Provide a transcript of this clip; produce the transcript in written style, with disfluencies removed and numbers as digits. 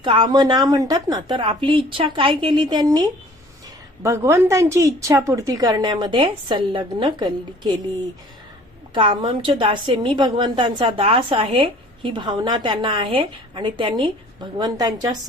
कामना म्हणतात ना, तर आपली इच्छा काय केली त्यांनी? भगवंतांची इच्छा पूर्ती करण्यामध्ये संलग्न केली. काममच दासे, मी भगवंतांचा दास आहे ही भावना त्यांना आहे आणि त्यांनी भगवंतांच्या.